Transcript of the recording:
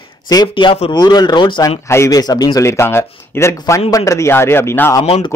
Safety of rural roads and highways அப்படின்னு சொல்லியிருக்காங்க. இதற்கு ஃபண்ட் பண்றது யாரு அப்படின்னா அமௌண்ட்.